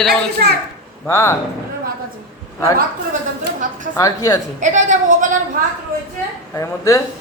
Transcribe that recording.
ভাত। ভাত আছে। আর ভাত করে বেতাম, তোরা ভাত খাস। আর কি আছে? এটা দেখো, ওবেলার ভাত রয়েছে। এর মধ্যে।